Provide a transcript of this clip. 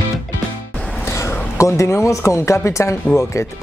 Continuemos con Captain Rocket.